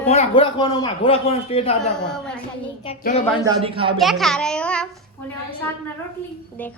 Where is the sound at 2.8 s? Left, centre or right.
Left.